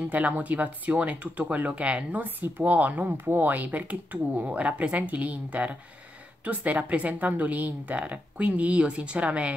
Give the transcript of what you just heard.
La motivazione, tutto quello che è. Non si può, non puoi, perché tu rappresenti l'Inter. Tu stai rappresentando l'Inter. Quindi io sinceramente